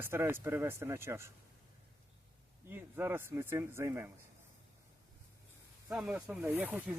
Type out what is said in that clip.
Стараюсь перевести на чашу. І зараз ми цим займемося. Саме основне, я хочу.